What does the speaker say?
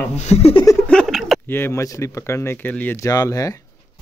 ये मछली पकड़ने के लिए जाल है।